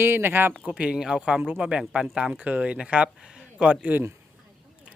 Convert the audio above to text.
นะครับครูผิงเอาความรู้มาแบ่งปันตามเคยนะครับ ก่อนอื่น